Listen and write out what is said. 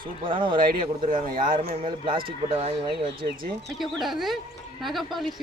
சூப்பரான ஒரு ஐடியா கொடுத்துருக்காங்க. யாருமே மேலே பிளாஸ்டிக் போட்டை வாங்கி வாங்கி வச்சு வச்சு வைக்கக்கூடாது. நகை பாலிஷ்.